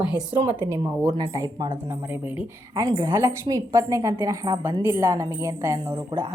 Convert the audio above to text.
ಹೆಸರು ಮತ್ತು ನಿಮ್ಮ ಊರನ್ನ ಟೈಪ್ ಮಾಡೋದನ್ನು ಮರಿಬೇಡಿ. ಆ್ಯಂಡ್ ಗೃಹಲಕ್ಷ್ಮಿ 20ನೇ ಕಂತಿನ ಹಣ ಬಂದಿಲ್ಲ ನಮಗೆ ಅಂತ ಅನ್ನೋರು ಕೂಡ.